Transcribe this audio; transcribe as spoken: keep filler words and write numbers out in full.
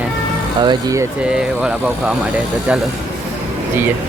હવે જઈએ છે વડાપાવ ખાવા માટે, તો ચાલો જઈએ.